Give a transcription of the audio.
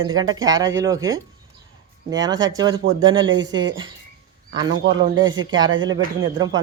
ఎందుకంటే క్యారేజీలోకి నేను సత్యవతి పొద్దున్నే లేచి అన్నం కూరలు వండేసి క్యారేజీలో పెట్టుకుని ఇద్దరం.